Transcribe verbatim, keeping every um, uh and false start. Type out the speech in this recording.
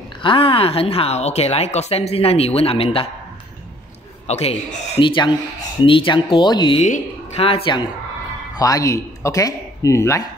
啊，很好，OK，来，Kosem，现在你问 Amanda。OK，你讲你讲国语，他讲华语，OK，嗯，来。